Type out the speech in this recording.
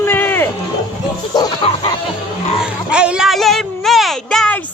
Mi? El alem ne derse.